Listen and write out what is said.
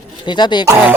Tita, tita.